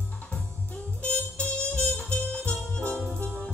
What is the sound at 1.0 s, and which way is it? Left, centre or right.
Music, left.